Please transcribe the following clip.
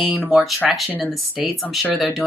More traction in the States. I'm sure they're doing